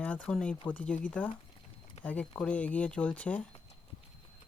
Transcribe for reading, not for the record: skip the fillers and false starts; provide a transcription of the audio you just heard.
Marathon এই প্রতিযোগিতা এক এক করে এগিয়ে চলছে।